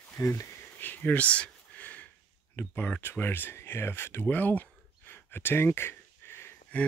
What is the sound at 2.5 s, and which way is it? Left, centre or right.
Speech, left.